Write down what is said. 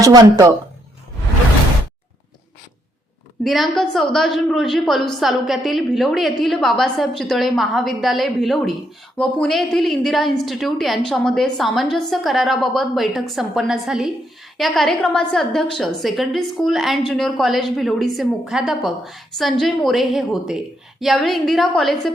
राजवंत. दिनांक 14 जून रोजी पलूस तालुक्यातील भिलवडी येथील बाबासाहेब चितळे महाविद्यालय भिलवडी व पुणे येथील इंदिरा इन्स्टिट्यूट यांच्यामध्ये सामंजस्य कराराबाबत बैठक संपन्न झाली. या कार्यक्रमाचे अध्यक्ष secondary school and junior college भिलवडीचे मुख्याध्यापक संजय मोरे हे होते. यावेळी इंदिरा कॉलेजचे